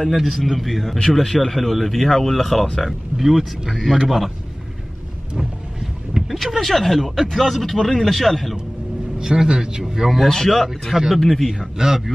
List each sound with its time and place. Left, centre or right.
0.0 s speech: centre
3.2 s speech: centre
5.4 s boat: centre
6.2 s vehicle: centre
6.6 s speech: centre
9.2 s a man's voice: centre
10.1 s speech: centre
11.8 s a man's voice: centre